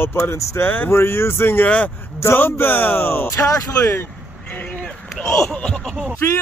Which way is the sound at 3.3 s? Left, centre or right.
Left.